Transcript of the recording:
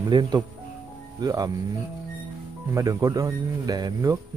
Liên tục giữ ẩm, nhưng mà đừng có để nước.